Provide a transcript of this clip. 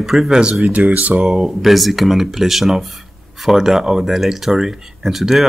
Previous video we saw basic manipulation of folder or directory, and today we